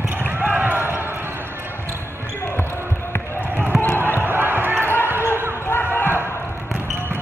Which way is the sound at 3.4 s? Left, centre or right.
Right.